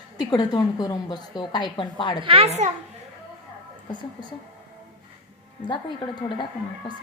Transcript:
तिकडं तोंड करून बसतो, काय पण पाडतो. असं. कसं कसं दाखव इकडं थोडं, दाखव ना कसं.